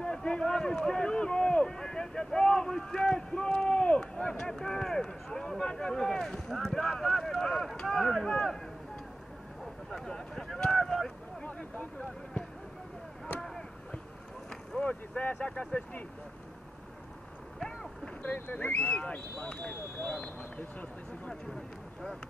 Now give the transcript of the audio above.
Om în centru! Om în centru! Rogi, stai așa ca să știi.